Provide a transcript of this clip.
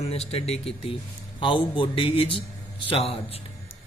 हमने स्टडी की थी how body is charged.